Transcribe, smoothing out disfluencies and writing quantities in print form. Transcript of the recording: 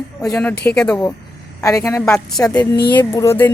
ওই জন্য ঢেকে দেবো। আর এখানে বাচ্চাদের নিয়ে বুড়োদের।